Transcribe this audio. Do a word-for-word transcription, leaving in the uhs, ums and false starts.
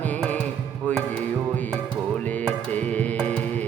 ওই যে ওই কোলেতে।